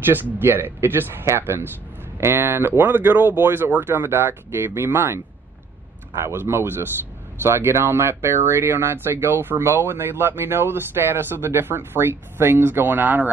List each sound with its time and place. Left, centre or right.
0.1 s speech: right